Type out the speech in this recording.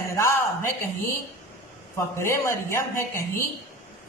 ज़हरा है कहीं, फ़ख्रे मरियम है कहीं।